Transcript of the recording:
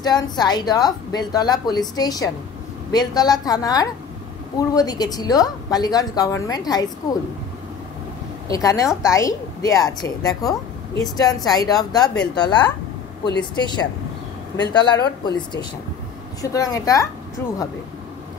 Eastern side of Beltala police station. Beltala থানার পূর্ব দিকে ছিল বালিগঞ্জ government high school. এখানেও তাই দেয়া আছে, দেখো, eastern side of the Beltala police station, Beltala Road police station. সুতরাং এটা ট্রু হবে।